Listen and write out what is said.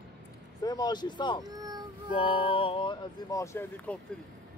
سه ماشی سام. وای، از این ماشین هلیکوپتری.